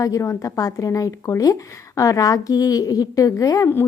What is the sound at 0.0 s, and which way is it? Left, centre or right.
A woman's voice, left.